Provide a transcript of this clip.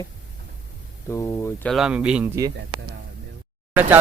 તો ચલો, અમે બેહીન જઈએ.